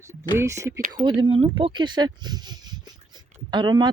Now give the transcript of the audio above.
Ближче підходимо. Ну, поки ще аромат.